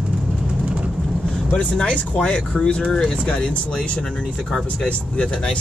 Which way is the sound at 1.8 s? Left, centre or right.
Left.